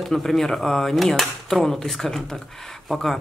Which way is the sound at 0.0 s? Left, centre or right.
Centre.